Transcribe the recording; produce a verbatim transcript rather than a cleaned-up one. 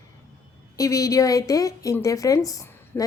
ఈ వీడియో అయితే ఇంతే ఫ్రెండ్స్.